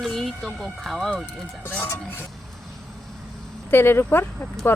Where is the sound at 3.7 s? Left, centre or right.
Left.